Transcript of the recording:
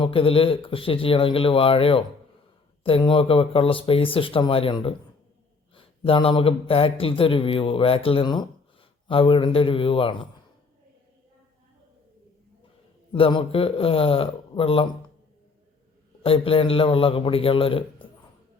നമുക്കിതിൽ കൃഷി ചെയ്യണമെങ്കിൽ വാഴയോ തെങ്ങോ ഒക്കെ വെക്കാനുള്ള സ്പേസ് ഇഷ്ടംമാതിരിയുണ്ട്. ഇതാണ് നമുക്ക് ബാക്കിലത്തെ ഒരു വ്യൂ. ബാക്കിൽ നിന്നും ആ വീടിന്റെ ഒരു വ്യൂ ആണ്. ഇത് നമുക്ക് വെള്ളം പൈപ്പ് ലൈനിലെ വെള്ളമൊക്കെ പിടിക്കാനുള്ളൊരു.